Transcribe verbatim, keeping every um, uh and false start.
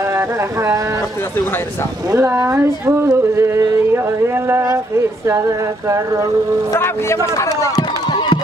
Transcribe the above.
In la isfududeeyo, in la fiirsada karo.